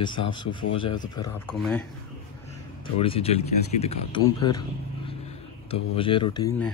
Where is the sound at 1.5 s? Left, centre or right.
Centre.